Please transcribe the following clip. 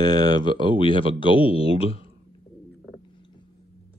We have a gold.